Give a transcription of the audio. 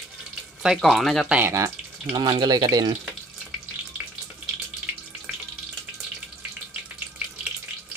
ไส้กรอกน่าจะแตกอะน้ำมันก็เลยกระเด็น